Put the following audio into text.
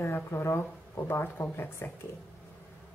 klorokobalt komplexekké.